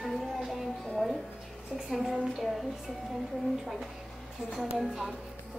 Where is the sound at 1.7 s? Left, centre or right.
Centre.